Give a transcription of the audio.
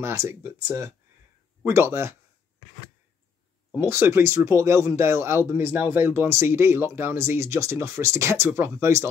But we got there. I'm also pleased to report the Elvendale album is now available on CD. Lockdown has eased just enough for us to get to a proper post